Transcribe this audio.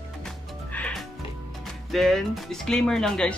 Then, disclaimer lang guys,